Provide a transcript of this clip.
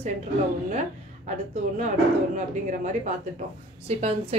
சென்டரில் ஒன்று, அடுத்து ஒன்று, அடுத்து ஒன்று அப்படிங்கிற மாதிரி பார்த்துட்டோம். ஸோ இப்போ அந்த